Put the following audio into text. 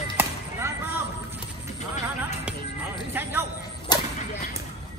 Lên phải không? Đó, đó, đó. Đứng sát vô.